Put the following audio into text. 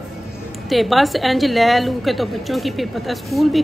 तो बस इंज ले लू के तो बच्चों की फिर पता स्कूल भी।